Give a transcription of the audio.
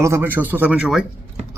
ভালো থাকবেন, সুস্থ থাকবেন সবাই।